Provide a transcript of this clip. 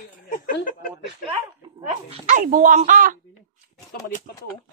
Ay, buwang ka. Ito, maliit pa to.